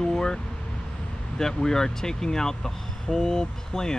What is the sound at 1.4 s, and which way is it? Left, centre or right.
Speech, centre.